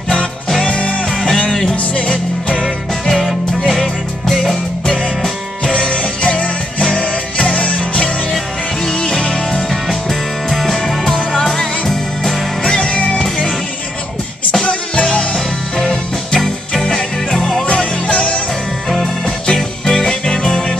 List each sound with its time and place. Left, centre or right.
0.7 s music: left
2.6 s music: centre
5.7 s music: left
7.4 s music: left
9.1 s music: centre
9.7 s music: centre
12.6 s music: left
12.9 s music: left
14.7 s music: left
15.3 s music: centre
18.1 s music: left
19.4 s music: centre